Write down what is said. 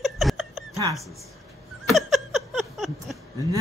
Passes. And